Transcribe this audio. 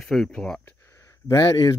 Food plot. That is